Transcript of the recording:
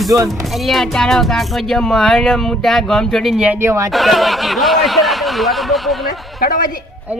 અલ્યા, તારો કાકો જે મહાન, હું તારા ગામ છોડી ન્યાય વાત કરવા. જોવા તો દો કોક ને. હેડો બાજી.